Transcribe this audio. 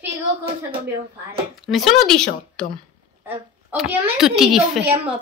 Spiego cosa dobbiamo fare. Ne sono 18. Ovviamente tutti li dobbiamo.